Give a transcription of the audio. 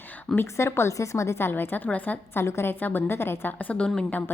Mixer पल्सेसमध्ये चालवायचा, थोडासा चालू करायचा, बंद करायचा, असं 2 मिनिटांपर्यंत.